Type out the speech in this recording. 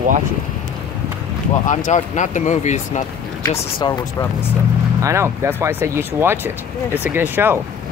Watch it. Well, I'm talking not the movies, not just the Star Wars Rebels stuff. I know. That's why I said you should watch it. It's a good show.